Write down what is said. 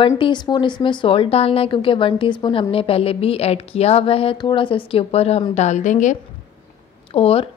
1 teaspoon इसमें salt डालना है क्योंकि 1 टीस्पून हमने पहले भी ऐड किया हुआ है। थोड़ा सा इसके ऊपर हम डाल देंगे और।